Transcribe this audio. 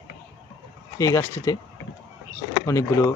এই গাছটিতে অনেকগুলো।